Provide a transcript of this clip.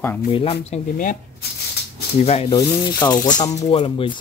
Khoảng 15 cm. Vì vậy đối với những cầu có tăm bua là 16.